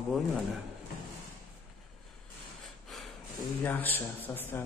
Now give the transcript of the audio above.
Mana. Uy yaxshi, состояние.